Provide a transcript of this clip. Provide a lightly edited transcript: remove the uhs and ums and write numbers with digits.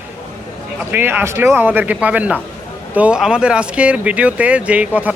আপনি আসলেও আমাদেরকে পাবেন না। তো আমাদের আজকের ভিডিওতে যেই কথা।